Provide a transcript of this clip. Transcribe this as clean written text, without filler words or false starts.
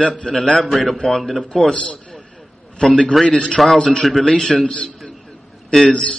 Depth and elaborate upon, then of course, from the greatest trials and tribulations is